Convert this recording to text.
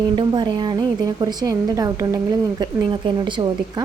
വീണ്ടും പറയാണ്, ഇതിനെക്കുറിച്ച് എന്ത് ഡൗട്ട് ഉണ്ടെങ്കിലും നിങ്ങൾക്ക് എന്നോട് ചോദിക്കാം.